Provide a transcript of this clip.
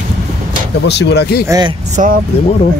Eu vou segurar aqui? É, só... Demorou.